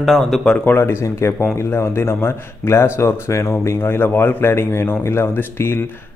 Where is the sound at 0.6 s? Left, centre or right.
Left.